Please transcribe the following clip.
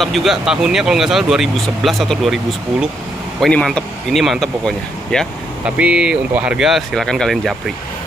Juga tahunnya kalau nggak salah 2011 atau 2010. Wah, ini mantep pokoknya ya. Tapi untuk harga silakan kalian japri.